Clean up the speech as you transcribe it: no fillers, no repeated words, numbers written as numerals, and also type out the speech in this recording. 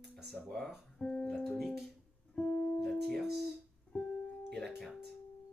À savoir la tonique, la tierce et la quinte.